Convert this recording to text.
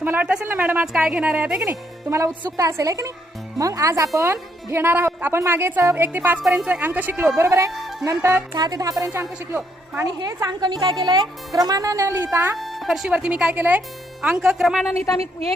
तुम्हाला वाटत असेल ना मॅडम आज काय घेणार आहे, की नाही? तुम्हाला उत्सुकता असेल, आहे की नाही? मग आज आपण घेणार आहोत, आपण मागेच 1 ते 5 पर्यंत अंक शिकलो, बरोबर आहे? नंतर 6 ते 10 पर्यंत अंक शिकलो आणि हेच अंक मी काय केलंय, क्रमानं न लिहिता फरशीवरती मी काय केलंय, अंक क्रमानं लिहिता मी.